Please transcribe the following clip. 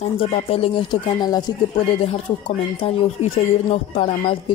Papel en este canal, así que puede dejar sus comentarios y seguirnos para más videos.